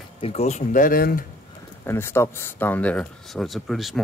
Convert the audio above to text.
It goes from that end and it stops down there, so it's a pretty small.